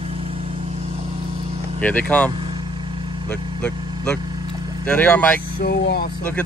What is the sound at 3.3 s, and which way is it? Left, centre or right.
Vehicle, centre.